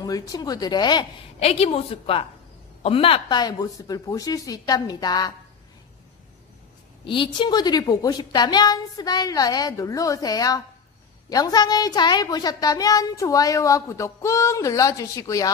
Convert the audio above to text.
동물 친구들의 애기 모습과 엄마 아빠의 모습을 보실 수 있답니다. 이 친구들이 보고 싶다면 스마일러에 놀러오세요. 영상을 잘 보셨다면 좋아요와 구독 꾹 눌러주시고요.